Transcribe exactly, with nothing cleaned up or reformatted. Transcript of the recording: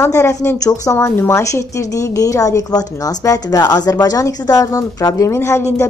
Tərəfinin çox zaman nümayiş etdirdiyi qeyri-adekvat münasibət və Azərbaycan iqtidarının problemin həllində.